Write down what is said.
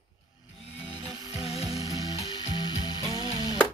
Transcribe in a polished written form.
Need a friend. Oh.